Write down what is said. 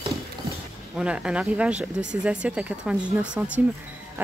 On a un arrivage de ces assiettes à 99 centimes.